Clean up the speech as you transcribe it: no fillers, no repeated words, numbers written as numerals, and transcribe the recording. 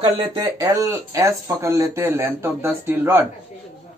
पकड़ लेते LS पकड़ लेते length of the steel rod.